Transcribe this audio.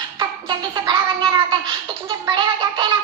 तब जल्दी से बड़ा बन जाना होता है, लेकिन जब बड़े हो जाते हैं ना।